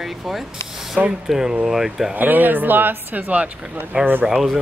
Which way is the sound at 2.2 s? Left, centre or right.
Right.